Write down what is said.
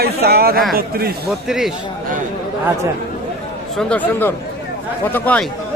হ্যাঁ, 32। 32। আচ্ছা, সুন্দর সুন্দর। কত কয়?